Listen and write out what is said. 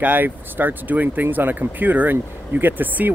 Guy starts doing things on a computer and you get to see.